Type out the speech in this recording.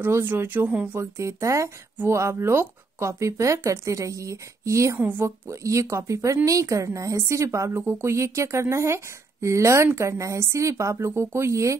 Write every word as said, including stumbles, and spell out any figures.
रोज रोज जो होमवर्क देता है वो आप लोग कॉपी पर करते रहिए। ये होमवर्क ये कॉपी पर नहीं करना है, सिर्फ आप लोगों को ये क्या करना है, लर्न करना है। सिर्फ आप लोगों को ये।